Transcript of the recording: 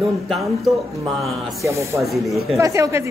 Non tanto, ma siamo quasi lì. Ma siamo quasi.